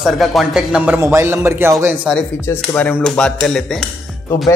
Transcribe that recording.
Sir का contact number, mobile number क्या होगा, इन सारे फीचर्स के बारे में हम लोग बात कर लेते हैं। तो।